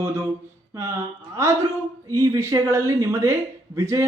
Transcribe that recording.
ಆದರೂ ಈ ವಿಷಯಗಳಲ್ಲಿ ನಿಮ್ಮದೇ ವಿಜಯ.